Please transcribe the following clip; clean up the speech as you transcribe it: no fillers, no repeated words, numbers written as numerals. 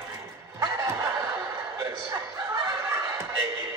Thanks. Thank you.